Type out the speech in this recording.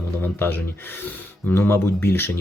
Навантаженні. Ну, мабуть, більше,